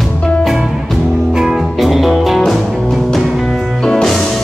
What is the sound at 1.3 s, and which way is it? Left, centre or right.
Music, centre.